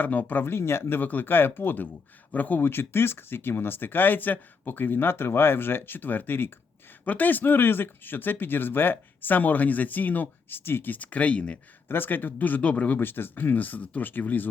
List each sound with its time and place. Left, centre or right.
0.0 s speech: left
2.6 s speech: left; by 11.6 s centre
11.9 s speech: left
13.0 s speech: left